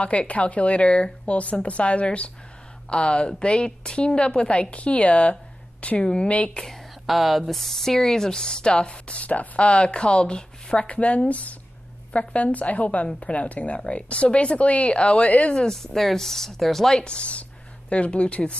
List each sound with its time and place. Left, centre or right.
0.0 s speech: left
6.6 s speech: centre; by 15.6 s left
15.6 s speech: centre
17.0 s speech: left